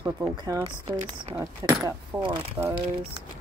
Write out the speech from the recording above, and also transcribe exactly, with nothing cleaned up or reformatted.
Swivel casters. I picked up four of those.